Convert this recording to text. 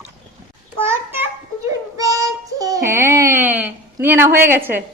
কত দুধ বেড়েছে। হ্যাঁ, নিয়ে না, হয়ে গেছে।